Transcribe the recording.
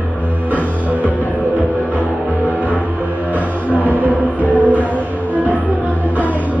Ma dove sei? Adesso no che sei.